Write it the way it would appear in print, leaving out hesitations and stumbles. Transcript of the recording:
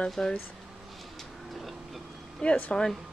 Of those. Yeah, it's fine.